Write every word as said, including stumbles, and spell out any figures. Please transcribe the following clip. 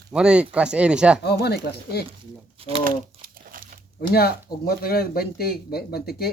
Mo ni class A ni siya. Oh, mo ni class A. Oh. Unya, og mo twenty twenty K.